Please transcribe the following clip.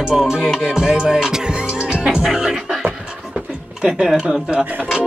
On me and get melee. Hell no.